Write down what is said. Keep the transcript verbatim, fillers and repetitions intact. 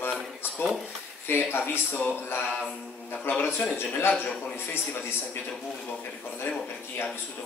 Expo, che ha visto la, la collaborazione e il gemellaggio con il Festival di San Pietroburgo, che ricorderemo per chi ha vissuto.